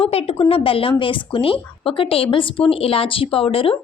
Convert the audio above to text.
పెట్టుకున్న బెల్లం వేసుకుని 1 టేబుల్ స్పూన్ ఇలాచీ పౌడరు.